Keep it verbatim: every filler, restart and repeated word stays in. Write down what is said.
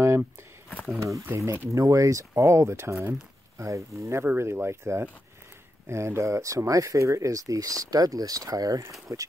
Um, they make noise all the time. I've never really liked that. And uh, so my favorite is the studless tire, which